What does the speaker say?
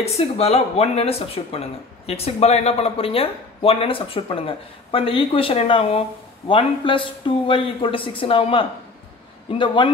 எக்ஸுக்கு பதிலாக 1ன்னு சப்ஸ்டியூட் பண்ணுங்க. எக்ஸுக்கு பதிலாக என்ன பண்ண போறீங்க? 1ன்னு சப்ஸ்டியூட் பண்ணுங்க. இப்போ இந்த ஈக்குவேஷன் என்ன ஆகும்? 1 plus 2y equal to 6 ஆகுமா? இந்த 1.